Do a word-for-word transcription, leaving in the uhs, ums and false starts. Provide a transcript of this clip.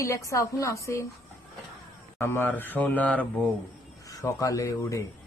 লেখছা শুনাওছে। আমার সোনার বউ সকালে উঠে।